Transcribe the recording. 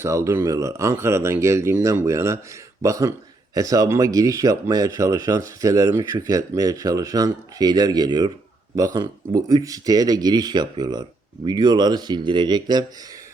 Saldırmıyorlar. Ankara'dan geldiğimden bu yana bakın hesabıma giriş yapmaya çalışan, sitelerimi çökertmeye çalışan şeyler geliyor. Bakın bu 3 siteye de giriş yapıyorlar. Videoları sildirecekler.